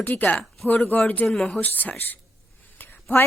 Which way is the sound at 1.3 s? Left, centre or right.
Centre.